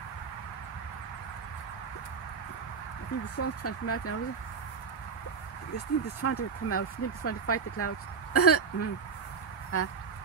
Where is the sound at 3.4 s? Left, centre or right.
Left.